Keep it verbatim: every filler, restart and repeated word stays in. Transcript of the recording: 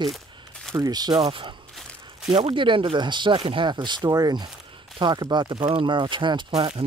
For yourself. Yeah, we'll get into the second half of the story and talk about the bone marrow transplant.